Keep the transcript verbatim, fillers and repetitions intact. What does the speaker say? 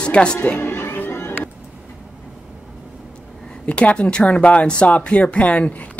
Disgusting. The captain turned about and saw Peter Pan.